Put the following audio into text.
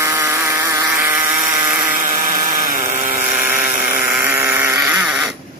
(no speech)